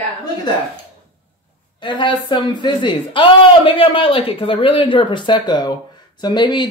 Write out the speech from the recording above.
Look at that. It has some fizzies. Oh, maybe I might like it because I really enjoy Prosecco. So maybe